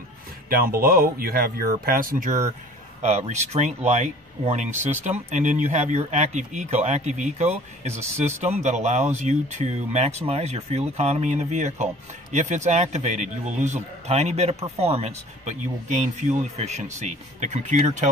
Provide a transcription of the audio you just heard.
Down below, you have your passenger restraint light warning system, and then you have your ActiveEco. ActiveEco is a system that allows you to maximize your fuel economy in the vehicle. If it's activated, you will lose a tiny bit of performance, but you will gain fuel efficiency. The computer tells